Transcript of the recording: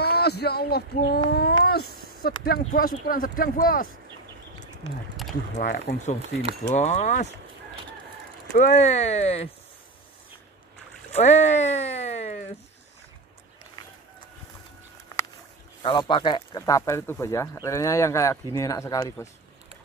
Ya Allah bos, sedang bos, ukuran sedang bos. Aduh, layak konsumsi ini bos. Wes, wes. Kalau pakai ketapel itu bos ya, relnya yang kayak gini enak sekali bos.